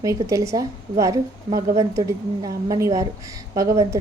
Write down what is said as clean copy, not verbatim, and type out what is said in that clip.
మీకు తెలుసా, వారు భగవంతుడిని నమ్మని వారు. భగవంతుడి.